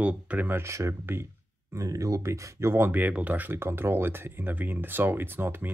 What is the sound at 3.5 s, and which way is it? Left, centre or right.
Speech, right.